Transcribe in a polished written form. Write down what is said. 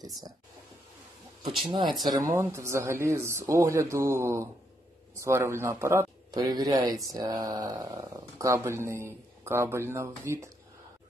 Починається ремонт взагалі з огляду зварювального апарату. Перевіряється кабель на ввід.